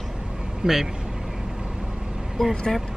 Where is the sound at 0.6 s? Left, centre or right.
Right.